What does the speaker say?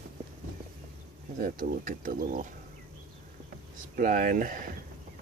I have to look at the little spline.